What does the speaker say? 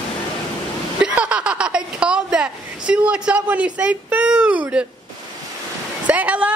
I called that. She looks up when you say food. Say hello.